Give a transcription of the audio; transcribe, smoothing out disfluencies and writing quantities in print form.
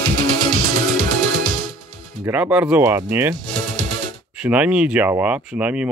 Gra bardzo ładnie. Przynajmniej działa, przynajmniej.